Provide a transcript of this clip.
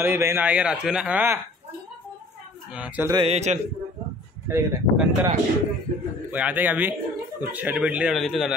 अरे बहन आएगा रात को ना. हाँ, चल रे, ये चल. अरे कंतरा कोई आते क्या अभी? कुछ शर्ट बैठ ले थोड़ा लेते थोड़ा.